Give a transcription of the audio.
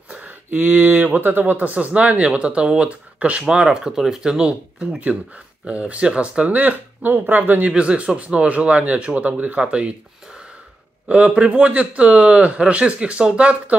И вот это вот осознание, вот это вот кошмара, в который втянул Путин всех остальных, ну, правда, не без их собственного желания, чего там греха таить, приводит российских солдат к